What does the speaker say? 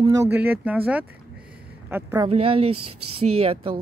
Много лет назад отправлялись в Сиэтл.